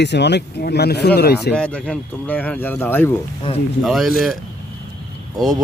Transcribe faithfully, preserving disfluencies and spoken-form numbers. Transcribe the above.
অনেক মানে সুন্দর হয়েছে। আমরা দেখেন, তোমরা এখানে যারা দাঁড়াইবো, দাঁড়াইলে ও।